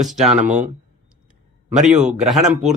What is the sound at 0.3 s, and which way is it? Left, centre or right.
Speech, right.